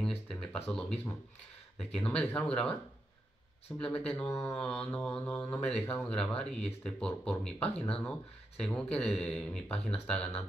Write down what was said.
Me pasó lo mismo, de que no me dejaron grabar. Simplemente no me dejaron grabar y por mi página, ¿no? Según que mi página está ganando.